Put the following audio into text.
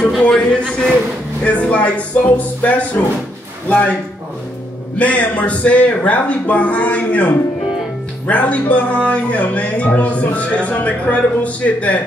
Support his shit is like so special. Like, man, Merced, rally behind him. Rally behind him, man. He doing some shit, some incredible shit that